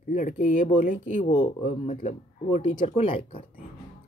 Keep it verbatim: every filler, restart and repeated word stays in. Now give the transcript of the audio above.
लड़के ये बोलें कि वो मतलब वो टीचर को लाइक करते हैं।